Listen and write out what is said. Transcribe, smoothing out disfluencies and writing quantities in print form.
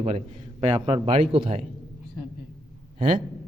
পারে। ভাই, আপনার বাড়ি কোথায়? হ্যাঁ?